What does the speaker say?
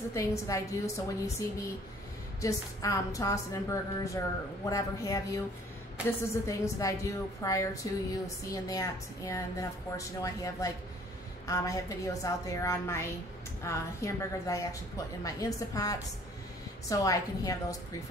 The things that I do, so when you see me just tossing in burgers or whatever have you, this is the things that I do prior to you seeing that. And then of course, you know, I have like I have videos out there on my hamburger that I actually put in my Instapots, so I can have those